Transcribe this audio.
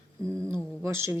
Ну, ваші.